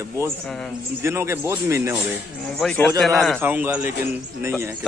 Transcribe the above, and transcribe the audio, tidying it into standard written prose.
बहुत दिनों के बहुत महीने हो गए। वही सोचा था खाऊंगा लेकिन नहीं है।